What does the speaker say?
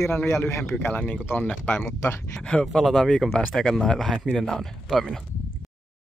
Siirrän vielä yhden pykälän niin tonne päin, mutta palataan viikon päästä ja katsotaan vähän, että miten nämä on toiminut.